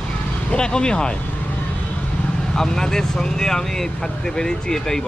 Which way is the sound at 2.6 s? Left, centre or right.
Centre.